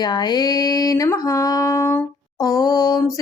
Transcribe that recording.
નમઃ. ઓમ.